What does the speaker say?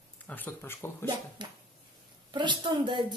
А что ты про школу хочешь сказать? Да. Про что да.